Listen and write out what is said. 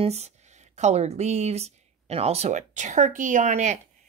Colored leaves, and also a turkey on it.